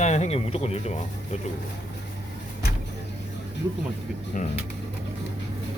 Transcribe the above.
아니, 형님 무조건 열지 마. 저쪽으로. 이것도만 죽겠지. 응.